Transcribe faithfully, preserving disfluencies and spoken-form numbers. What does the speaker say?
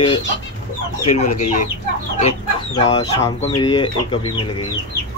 फिर मिल गई एक, एक रात शाम को मिली है, एक अभी मिल गई है।